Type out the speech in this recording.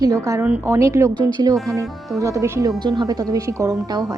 কারণ অনেক লোকজন ছিল ওখানে, তো যত বেশি লোকজন হবে তত বেশি গরমটাও হয়।